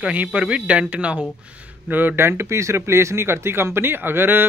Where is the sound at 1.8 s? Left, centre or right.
Right.